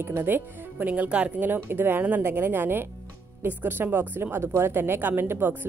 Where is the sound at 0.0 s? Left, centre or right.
Right.